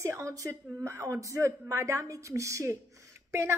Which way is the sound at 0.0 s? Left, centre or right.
Right.